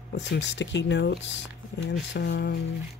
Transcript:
With some sticky notes and some